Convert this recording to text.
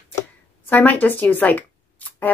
So I might just use like, I